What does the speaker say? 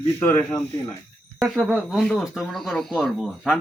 ভিতরে শান্তি নাই। একটা বন্দোবস্ত মনে করো করবো।